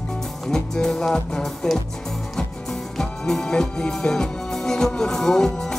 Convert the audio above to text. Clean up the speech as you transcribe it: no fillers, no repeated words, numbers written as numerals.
Niet te laat naar bed, niet met die pen, niet op de grond.